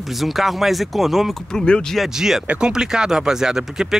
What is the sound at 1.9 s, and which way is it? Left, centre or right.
Speech, centre.